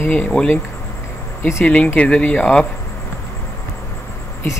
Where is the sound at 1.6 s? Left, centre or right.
Centre.